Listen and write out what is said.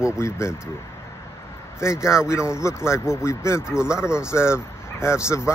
What we've been through. Thank God we don't look like what we've been through. A lot of us have survived.